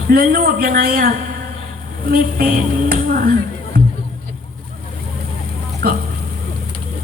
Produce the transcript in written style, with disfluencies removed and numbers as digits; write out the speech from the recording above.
แล้วรูปยังไงอ่ะ ไม่เป็นว่ะ ก็